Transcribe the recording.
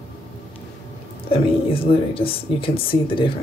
I mean, it's literally just, you can see the difference.